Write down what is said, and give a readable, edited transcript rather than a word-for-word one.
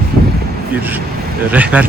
Bir rehber.